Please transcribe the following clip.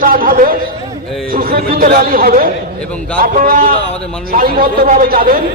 হবে, সুসজ্জিত র্যালি হবে এবং গাছ রোপণ করলো আমাদের মাননীয় সারিবদ্ধভাবে যাবেন।